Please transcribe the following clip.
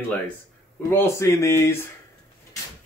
Inlays. We've all seen these.